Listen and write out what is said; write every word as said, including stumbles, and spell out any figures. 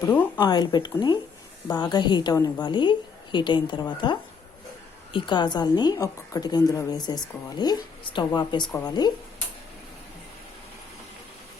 ఇప్పుడు ఆయిల్ పెట్టుకుని బాగా హీట్ అవనివ్వాలి. హీట్ అయిన తర్వాత ఈ కాజాలని ఒక్కొక్కటిగా ఇందులో వేసేసుకోవాలి. స్టవ్ ఆపేసుకోవాలి.